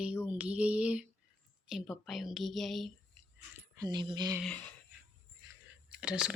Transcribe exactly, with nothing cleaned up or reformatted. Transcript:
ઊંઘી ગઈ, એમ પપ્પા ઊંઘી ગયા અને મેં રસોઈ.